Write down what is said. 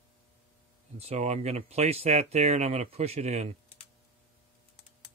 And so I'm going to place that there and I'm going to push it in.